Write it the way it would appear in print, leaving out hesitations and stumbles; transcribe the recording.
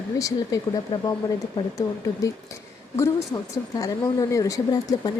అన్వేషణలపై కూడా ప్రభావం అనేది పడుతూ ఉంటుంది. గురువు సంవత్సరం ప్రారంభంలోనే వృషభ రాశిలో పని.